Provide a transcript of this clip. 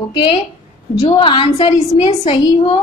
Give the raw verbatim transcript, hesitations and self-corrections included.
Okay, जो answer इसमें सही हो।